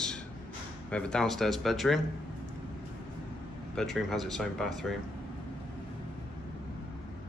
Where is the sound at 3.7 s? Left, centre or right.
Centre.